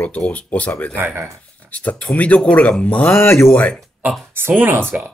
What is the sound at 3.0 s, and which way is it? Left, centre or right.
Speech, left.